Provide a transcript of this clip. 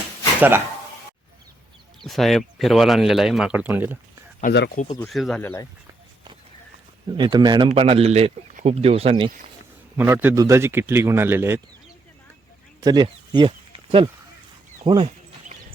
चला. साहेब फिरवायला आणलेला आहे माकड तोंडीला. आज जरा खूपच उशीर झालेला आहे. इथं मॅडम पण आलेले आहेत खूप दिवसांनी. मला वाटते दुधाची किटली घेऊन आलेले आहेत. चल ये, ये चल. कोण आहे?